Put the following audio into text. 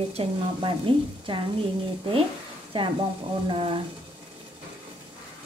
ចេញមកបែបនេះចាងាយងាយទេចាបងប្អូន។